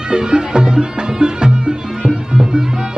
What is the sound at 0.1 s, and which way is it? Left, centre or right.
Music, centre.